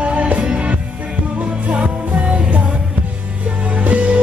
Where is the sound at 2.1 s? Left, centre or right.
Right.